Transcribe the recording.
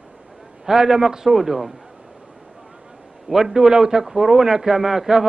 هذا مقصودهم. ودوا لو تكفرون كما كفروا.